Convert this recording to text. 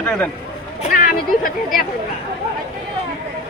টাকা দেন। না, আমি 200 টাকা দেওয়া পারবো না।